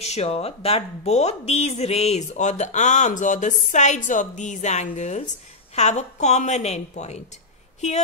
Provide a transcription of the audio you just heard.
Sure that both these rays or the arms or the sides of these angles have a common endpoint. Here.